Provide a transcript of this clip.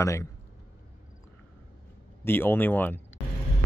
Running. The only one.